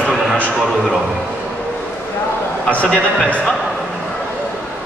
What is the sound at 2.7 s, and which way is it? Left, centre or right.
Speech, left.